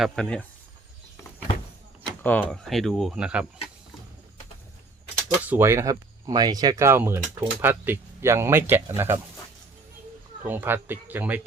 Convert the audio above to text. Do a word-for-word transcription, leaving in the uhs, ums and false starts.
ครับคันนี้ ก็ให้ดูนะครับ รถสวยนะครับ ไม่แค่เก้าหมื่นถุงพลาสติกยังไม่แกะนะครับ ถุงพลาสติกยังไม่